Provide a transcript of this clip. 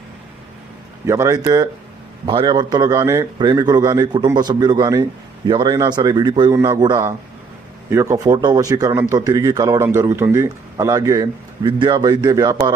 ఎవరైతే భార్యాభర్తలు కానీ, ప్రేమికులు కానీ, కుటుంబ సభ్యులు కానీ ఎవరైనా సరే విడిపోయి ఉన్నా కూడా ఈ యొక్క ఫోటో వశీకరణంతో తిరిగి కలవడం జరుగుతుంది. అలాగే విద్య, వైద్య, వ్యాపార.